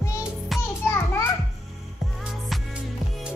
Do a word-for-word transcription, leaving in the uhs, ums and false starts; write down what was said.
Please.